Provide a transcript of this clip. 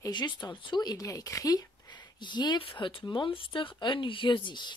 Et juste en dessous, il y a écrit Geef het monster een gezicht.